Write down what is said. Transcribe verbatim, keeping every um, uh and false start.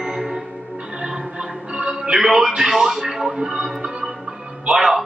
Numéro dix. Voilà.